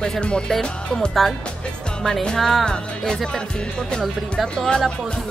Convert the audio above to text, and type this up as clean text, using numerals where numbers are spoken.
Pues el motel como tal maneja ese perfil porque nos brinda toda la posibilidad.